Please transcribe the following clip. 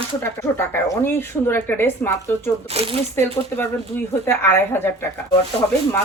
500 টাকায় অনেক সুন্দর একটা ড্রেস, মাত্র 14। এগুলি সেল করতে পারবেন 2 হতে 2500 টাকা করতে হবে।